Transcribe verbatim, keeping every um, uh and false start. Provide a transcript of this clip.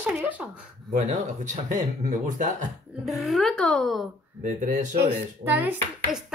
Salido eso. Bueno, escúchame, me gusta. Rocco. De tres sobres. Está, des- está.